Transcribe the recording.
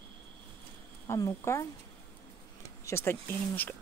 А ну-ка. Сейчас, Тань, я немножко...